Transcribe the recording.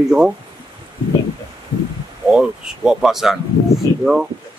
Grand ? Oh, je crois pas ça, non. Non.